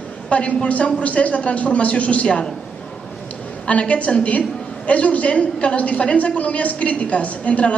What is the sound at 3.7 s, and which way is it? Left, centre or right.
A woman's voice, left.